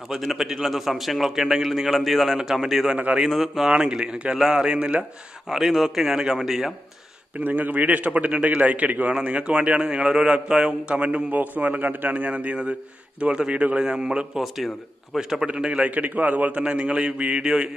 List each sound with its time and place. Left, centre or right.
0.1 s a man's voice: centre
4.7 s a man's voice: right
5.5 s a man's voice: centre
7.3 s a man's voice: right; by 17.6 s centre